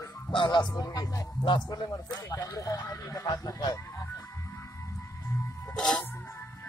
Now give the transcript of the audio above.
লাজ করলে মানুষ।